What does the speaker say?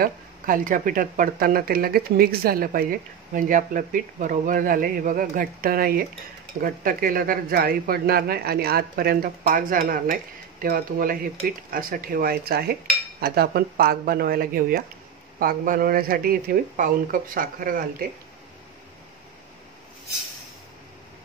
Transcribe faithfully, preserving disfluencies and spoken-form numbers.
खालच्या पिठात पडताना ते लगेच मिक्स झालं पाहिजे, म्हणजे आपलं पीठ बरोबर झालं. हे बघा, घट्ट नाही आहे. घट्ट केलं तर जाळी पडणार नाही आणि आतपर्यंत पाक जाणार नाही. तेव्हा तुम्हाला हे पीठ असं ठेवायचं आहे. आता आपण पाक बनवायला घेऊया. पाक बनवण्यासाठी इथे मी पाऊण कप साखर घालते.